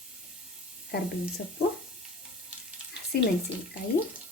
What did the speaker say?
ಕರ್ಬೇವಿನ ಸೊಪ್ಪು, ಹಸಿಮೆಣಸಿನ್ಕಾಯಿ.